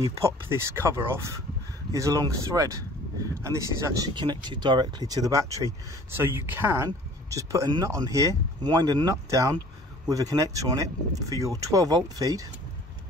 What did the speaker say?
You pop this cover off, there's a long thread, and this is actually connected directly to the battery. So you can just put a nut on here, wind a nut down with a connector on it for your 12 volt feed.